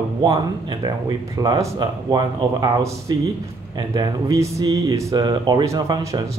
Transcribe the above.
1, and then we plus 1 over RC, and then VC is the original function.